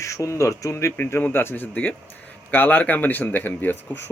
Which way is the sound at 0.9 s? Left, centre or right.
Left.